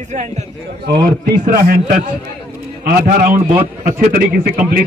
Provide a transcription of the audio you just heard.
और तीसरा hand touch. आधा राउंड बहुत अच्छे तरीके से कंप्लीट।